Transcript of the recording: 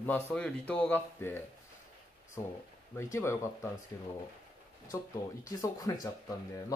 まあそういう離島があって、そう、まあ、行けばよかったんですけど、ちょっと行き損ねちゃったんで、まあ。